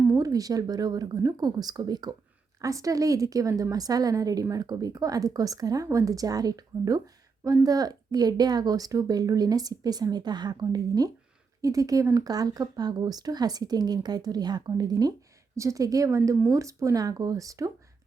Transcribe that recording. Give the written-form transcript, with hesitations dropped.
3 whistle ಬರೋವರೆಗೂ ಕೂಗಿಸ್ಕೋಬೇಕು. ಅಷ್ಟರಲ್ಲೇ ಇದಕ್ಕೆ ಒಂದು ಮಸಾಲಾನ ರೆಡಿ ಮಾಡ್ಕೋಬೇಕು. ಅದಕ್ಕೋಸ್ಕರ ಒಂದು ಜಾರ್ ಇಟ್ಕೊಂಡು ಒಂದು ಗೆಡ್ಡೆ ಆಗೋಷ್ಟು ಬೆಳ್ಳುಳ್ಳಿನ ಸಿಪ್ಪೆ ಸಮೇತ ಹಾಕ್ಕೊಂಡಿದ್ದೀನಿ. ಇದಕ್ಕೆ ಒಂದು 1/4 ಕಪ್ ಆಗುವಷ್ಟು ಹಸಿ ತೆಂಗಿನಕಾಯಿ ತುರಿ ಹಾಕ್ಕೊಂಡಿದ್ದೀನಿ. ಜೊತೆಗೆ ಒಂದು 3 ಸ್ಪೂನ್ ಆಗುವಷ್ಟು.